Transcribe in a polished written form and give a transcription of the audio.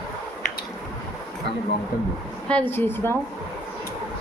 আগে লঙ্কা দিও। হ্যাঁ, দিচ্ছি দিচ্ছি, দাও।